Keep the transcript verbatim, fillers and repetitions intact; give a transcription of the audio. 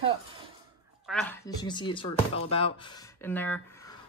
Cup. Ah, as you can see, it sort of fell about in there.